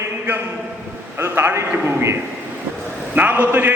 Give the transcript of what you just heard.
Income അത് താഴേക്ക് പോവുകയാണ്. നാം ഒത്തുചേരുന്ന.